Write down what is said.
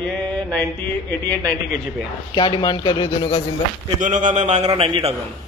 ये 90, 88, 90 kg पे है। क्या डिमांड कर रहे हो दोनों का अजीम भाई? ये दोनों का मैं मांग रहा हूँ 90,000।